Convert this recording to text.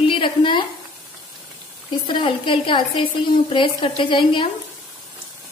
रखना है। इस तरह हल्के हल्के हाथ से इसे यूं प्रेस करते जाएंगे हम।